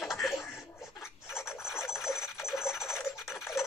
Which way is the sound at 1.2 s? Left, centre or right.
Centre.